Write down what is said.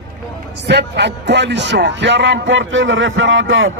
Cette coalition qui a remporté le référendum.